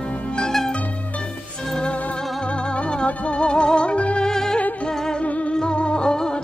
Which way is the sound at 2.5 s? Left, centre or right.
Left.